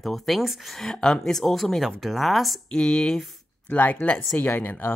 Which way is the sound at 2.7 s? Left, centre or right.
Centre.